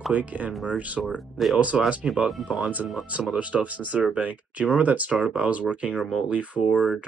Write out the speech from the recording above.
Quick and mergesort. They also asked me about bonds and some other stuff since they're a bank. Do you remember that startup I was working remotely for